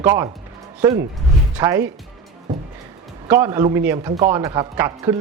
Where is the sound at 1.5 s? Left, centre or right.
Centre.